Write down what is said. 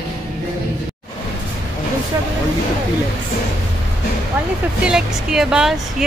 Only 50 lakhs. Only 50 lakhs की है बस। ये।